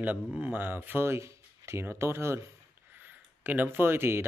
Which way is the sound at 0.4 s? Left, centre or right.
Right.